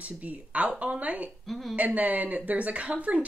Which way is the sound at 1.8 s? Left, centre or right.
Right.